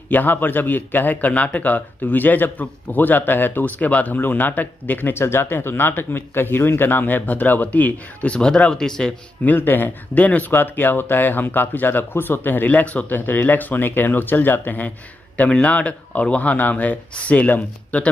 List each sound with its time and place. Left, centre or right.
0.1 s a man's voice: left
5.1 s a man's voice: left; by 9.1 s centre
9.6 s a man's voice: left
10.5 s a man's voice: left
15.3 s a man's voice: left